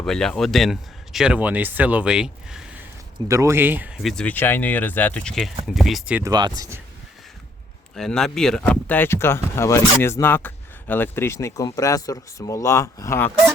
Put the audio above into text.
Один червоний силовий, другий від звичайної розеточки 220. Набір: аптечка, аварійний знак, електричний компресор, смола, гак.